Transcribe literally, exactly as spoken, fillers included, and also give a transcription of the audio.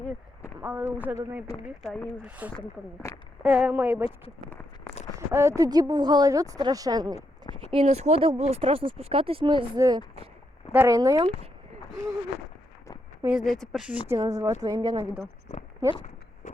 Але вже до неї підбіг, та їй вже хтось там поміг. Е, мої батьки. Е, тоді був гололёд страшенний. І на сходах було страшно спускатись. Ми з Дариною. Мені здається, перше в житті називаю твоє ім'я на відео. Ні?